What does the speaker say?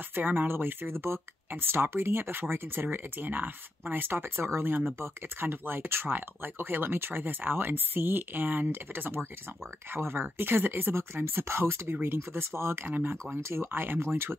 a fair amount of the way through the book and stop reading it before I consider it a DNF. When I stop it so early on the book, it's kind of like a trial. Like, okay, let me try this out and see, and if it doesn't work, it doesn't work. However, because it is a book that I'm supposed to be reading for this vlog and I'm not going to, I am going to